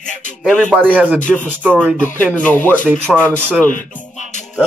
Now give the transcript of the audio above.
Everybody has a different story depending on what they're trying to sell you.